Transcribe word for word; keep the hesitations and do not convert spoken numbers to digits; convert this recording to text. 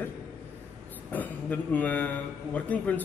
The um, uh, working principle.